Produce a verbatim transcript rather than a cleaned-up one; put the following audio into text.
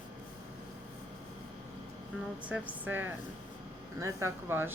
Ну, це все не так важливо.